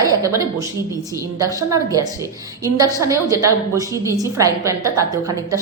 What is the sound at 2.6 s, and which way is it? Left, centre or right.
A woman's voice, centre.